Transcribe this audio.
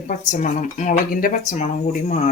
പച്ചമണം, മുളകിന്റെ പച്ചമണം കൂടി മാറും.